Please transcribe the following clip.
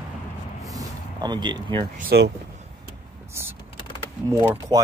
I'm gonna get in here so it's more quiet.